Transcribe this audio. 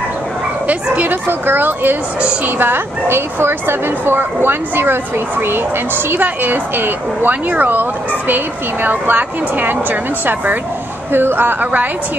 This beautiful girl is Sheba, A4741033, and Sheba is a 1-year-old spayed female black and tan German Shepherd who arrived here.